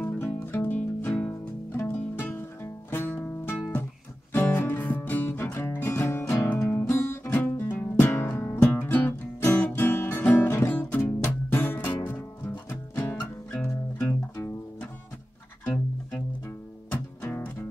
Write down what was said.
(no speech)